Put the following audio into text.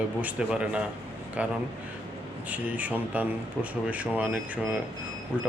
বসতে পারে না, কারণ সেই সন্তান প্রসবের সময় অনেক সময় উল্টা।